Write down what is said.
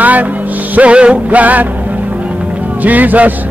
I'm so glad Jesus.